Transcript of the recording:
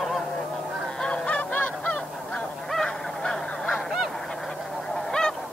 (no speech)